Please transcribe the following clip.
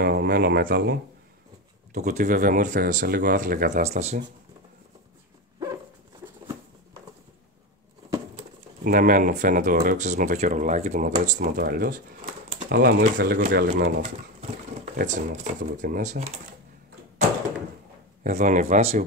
Ανανεωμένο μέταλλο. Το κουτί βέβαια μου ήρθε σε λίγο άθλια κατάσταση. Ναι, μεν φαίνεται ωραίο, ξέρεις, με το χερουλάκι του, με το έτσι, με το αλλιώς. Αλλά μου ήρθε λίγο διαλυμένο αυτό. Έτσι είναι αυτό το κουτί μέσα. Εδώ είναι η βάση.